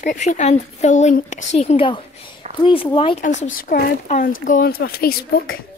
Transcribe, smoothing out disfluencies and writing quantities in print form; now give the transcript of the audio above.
Description and the link so you can go. Please like and subscribe and go onto my Facebook.